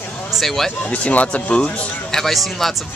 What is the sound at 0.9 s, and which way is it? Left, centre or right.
Speech, left.